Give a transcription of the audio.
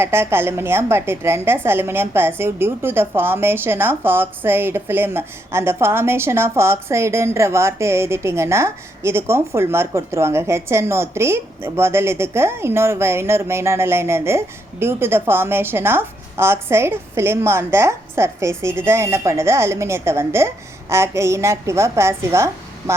Attack aluminium, but it renders aluminium passive due to the formation of oxide film. அந்த formation of ஆக்சைடுன்ற வார்த்தையை எழுதிட்டிங்கன்னா இதுக்கும் full mark கொடுத்துருவாங்க. HNO3 முதல் இதுக்கு. இன்னொரு மெயினான லைன் வந்து due to the formation of oxide film on the surface. இதுதான் என்ன பண்ணுது? அலுமினியத்தை வந்து இன்ஆக்டிவாக பாசிவாக.